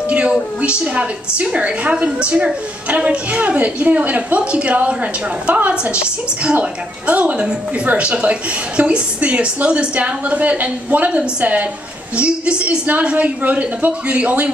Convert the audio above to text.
You know, we should have it sooner. It happened sooner. And I'm like, yeah, but, you know, in a book you get all her internal thoughts, and she seems kind of like a oh in the movie version. Like, can we slow this down a little bit? And one of them said, this is not how you wrote it in the book. You're the only